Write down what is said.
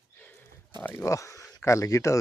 അയ്യോ, കലക്കിട്ടത്.